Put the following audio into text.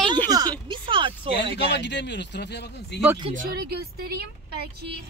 Ama bir saat sonra Geldik ama gidemiyoruz. Trafiğe bakın, zehir gibi ya. Bakın şöyle göstereyim. Belki.